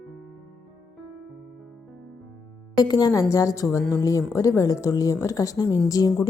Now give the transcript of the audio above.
ഇതിലേക്ക് ഞാൻ 5-6 ചുവന്നുള്ളിയും ഒരു വെളുത്തുള്ളിയും ഒരു കഷ്ണം ഇഞ്ചിയും കൂടി